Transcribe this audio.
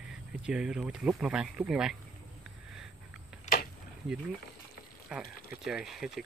Cái chơi cái rồi lúc nữa bạn, lúc nữa bạn. Dính. Cái chơi.